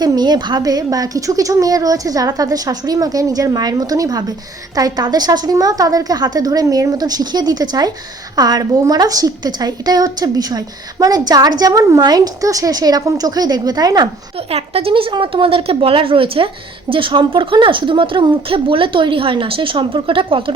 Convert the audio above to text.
মেয়ে ভাবে, বা কিছু কিছু মেয়ে রয়েছে যারা তাদের শাশুড়ি মাকে নিজের মায়ের মতনই ভাবে, তাই তাদের শাশুড়ি মাও তাদেরকে হাতে ধরে মেয়ের মতন শিখিয়ে দিতে চায়, আর বৌমারাও শিখতে চায়। এটাই হচ্ছে বিষয়। মানে যার যেমন মাইন্ড তো সে সেরকম চোখেই দেখবে, তাই না? তো একটা জিনিস আমার তোমাদেরকে বলার রয়েছে যে সম্পর্ক না শুধুমাত্র মুখে বলে তৈরি হয় না, সেই সম্পর্কটা কতটা।